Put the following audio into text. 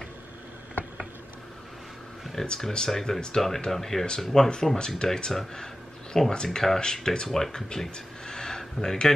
It's going to say that it's done it down here. So wipe formatting data, formatting cache, data wipe complete. And then again,